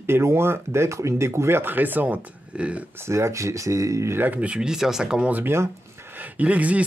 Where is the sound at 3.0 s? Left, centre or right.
Right.